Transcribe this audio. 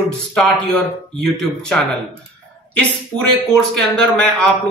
Start your YouTube channel. इस पूरे course के अंदर मैं आप लोगों